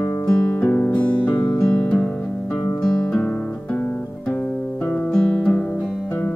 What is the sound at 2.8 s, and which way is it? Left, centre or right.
Guitar, centre.